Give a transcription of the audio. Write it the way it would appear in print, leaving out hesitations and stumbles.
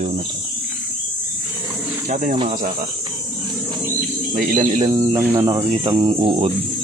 Na to. Kaya nga mga kasaka, may ilan-ilan lang na nakakitang uod.